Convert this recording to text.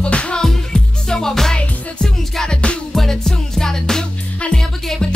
Overcome. So I raise the tune's gotta do what a tune's gotta do. I never gave a